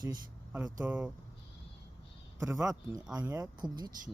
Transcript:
Gdzieś, ale to prywatnie, a nie publicznie.